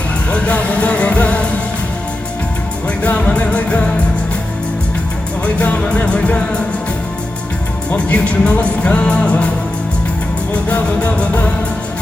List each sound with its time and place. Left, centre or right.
0.3 s music: left
3.0 s music: left
5.5 s music: left
7.9 s music: left
10.5 s music: left